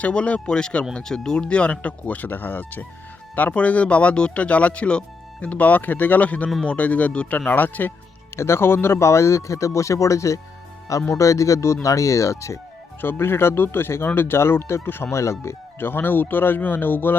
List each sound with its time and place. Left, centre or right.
0.0 s speech: left
3.5 s speech: left
7.3 s speech: left
8.4 s speech: left
13.0 s speech: left
15.1 s speech: left
15.8 s speech: left